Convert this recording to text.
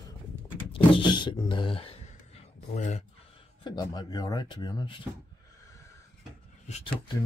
It's just sitting there where I think that might be alright, to be honest. Just tucked in.